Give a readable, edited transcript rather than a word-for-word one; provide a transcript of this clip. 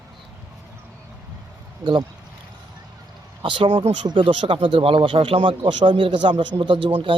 গেলাম। আসসালামু আলাইকুম সুপ্রিয় দর্শক, আপনাদের ভালোবাসা আসলাম এক অসহায় মেয়ের কাছে। আমরা শুনবো তার জীবন কাহিনী।